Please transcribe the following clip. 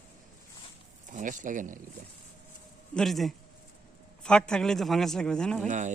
Fungus লাগে না এগুলো। দড়িতে ফাঁক থাকলেই তো ফাঙ্গাস লাগবে, তাই না ভাই? না।